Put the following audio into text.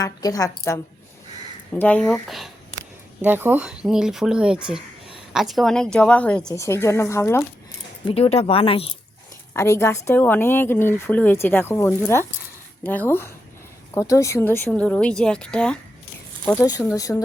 আটকে থাকতাম। যাই হোক, দেখো নীল ফুল হয়েছে, আজকে অনেক জবা হয়েছে, সেই জন্য ভাবলাম ভিডিওটা বানাই। আর এই গাছটাও অনেক নীল ফুল হয়েছে, দেখো বন্ধুরা, দেখো কত সুন্দর সুন্দর, ওই যে একটা কত সুন্দর সুন্দর।